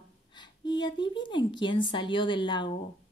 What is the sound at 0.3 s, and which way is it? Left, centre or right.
A woman's voice, centre.